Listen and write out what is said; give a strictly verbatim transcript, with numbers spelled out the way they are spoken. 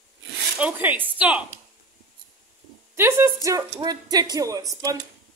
Okay, stop. This is ridiculous, but.